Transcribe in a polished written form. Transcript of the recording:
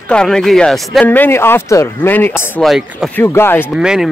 Carnegie, yes. Then many after, many, like a few guys, many.